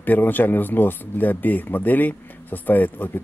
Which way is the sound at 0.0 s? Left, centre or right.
Left.